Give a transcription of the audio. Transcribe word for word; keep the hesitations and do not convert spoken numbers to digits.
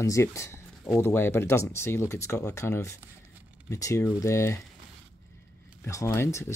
Unzipped all the way, but it doesn't. See, look, it's got like kind of material there behind.